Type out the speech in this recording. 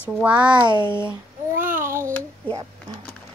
Y. Y. Yep.